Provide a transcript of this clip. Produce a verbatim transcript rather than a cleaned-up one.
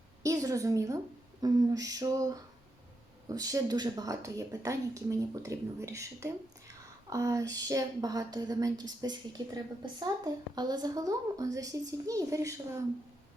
І зрозуміло, що ще дуже багато є питань, які мені потрібно вирішити. А ще багато елементів списку, які треба писати, але загалом за всі ці дні я вирішила.